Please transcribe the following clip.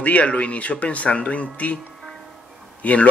Día lo inicio pensando en ti y en lo